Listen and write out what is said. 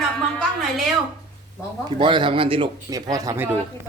มองกล้องหน่อยเร็ว พี่บอสจะทำงานที่ลูกเนี่ยพ่อทำให้ดู